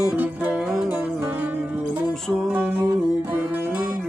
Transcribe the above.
Yolun sonu görünür.